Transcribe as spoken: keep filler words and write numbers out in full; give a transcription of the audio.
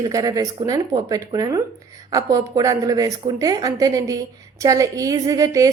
జీలకర్ర వేసుకున్నాను, పోపు పెట్టుకున్నాను. ఆ పోపు కూడా అందులో వేసుకుంటే అంతేనండి, చాలా ఈజీగా టేస్ట్.